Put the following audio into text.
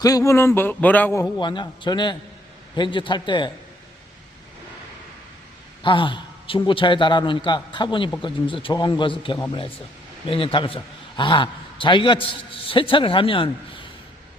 그분은 뭐라고 하고 왔냐? 전에 벤츠 탈 때, 중고차에 달아놓으니까 카본이 벗겨지면서 좋은 것을 경험을 했어. 몇 년 타면서. 자기가 새 차를 사면